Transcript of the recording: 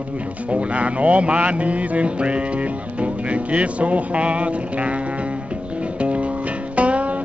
To fall down on my knees and pray. My burden gets so hard sometimes.